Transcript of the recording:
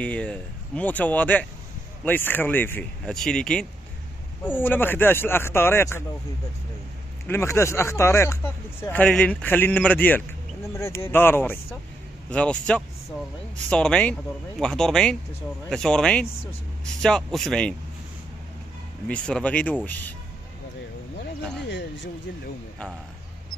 متواضع، الله يسخر ليه فيه هادشي اللي كاين. ولا ما خداش الأخ طارق، اللي ما خداش الأخ طارق خلي النمرة ديالك. النمرة ديالي ضروري 06 46 46 41 43 43 76. الميستور باغي يدوش، باغي يعوم، أنا بان لي الجو ديال العوم.